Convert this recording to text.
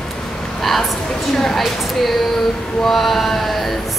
Last picture I took was